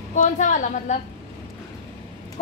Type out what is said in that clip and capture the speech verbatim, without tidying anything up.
कौन सा वाला मतलब?